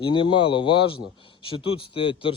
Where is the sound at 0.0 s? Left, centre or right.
Centre.